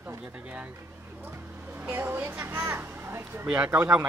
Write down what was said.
Bây giờ câu xong.